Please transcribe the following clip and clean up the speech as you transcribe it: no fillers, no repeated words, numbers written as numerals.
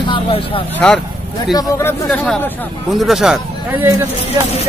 সার। কোন দুটো সার?